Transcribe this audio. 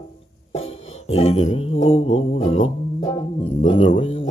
You can ramble along, but the